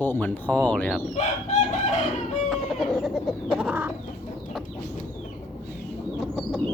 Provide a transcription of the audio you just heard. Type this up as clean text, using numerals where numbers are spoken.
เหมือนพ่อเลยครับ